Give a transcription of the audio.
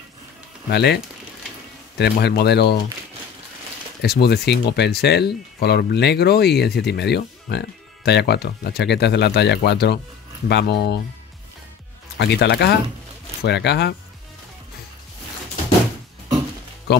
¿Vale? Tenemos el modelo Smooth Skin Open Cell, color negro y en 7,5, ¿eh? Talla 4. La chaqueta es de la talla 4. Vamos a quitar la caja. Fuera caja.